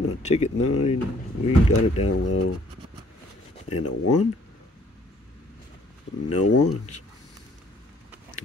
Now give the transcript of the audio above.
On ticket 9, we got it down low. And a 1. No ones.